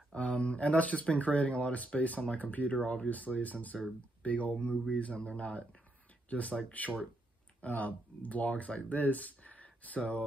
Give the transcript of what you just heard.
And that's just been creating a lot of space on my computer, obviously, since they're big old movies and they're not just like short vlogs like this. So.